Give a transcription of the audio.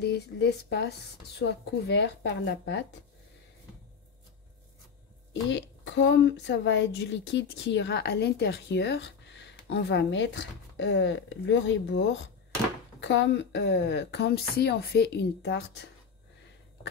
L'espace soit couvert par la pâte. Et comme ça va être du liquide qui ira à l'intérieur, on va mettre le rebord comme si on fait une tarte.